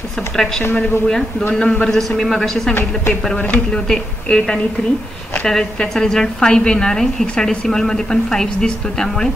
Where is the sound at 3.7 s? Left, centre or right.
Centre.